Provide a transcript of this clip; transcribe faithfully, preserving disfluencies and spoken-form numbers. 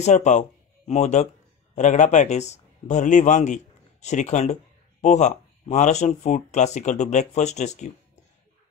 Misal pav, modak, ragda patties, bharli vangi, shrikhand, poha, Maharashtrian food classical to breakfast rescue.